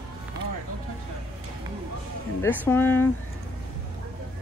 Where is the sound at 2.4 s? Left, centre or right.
Centre.